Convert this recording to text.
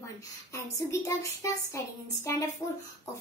I am Sugita Krishna, studying in Standard 4 of